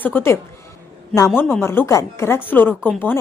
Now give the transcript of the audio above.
Eksekutif, namun memerlukan gerak seluruh komponen.